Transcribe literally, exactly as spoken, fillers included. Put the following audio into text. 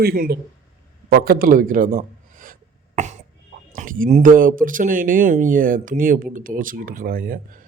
வைகுண்டம் பக்கத்தில் இருக்கிறது தான். இந்த பிரச்சனையிலையும் இவங்க துணியை போட்டு துவைச்சிக்கிட்டு இருக்கிறாங்க.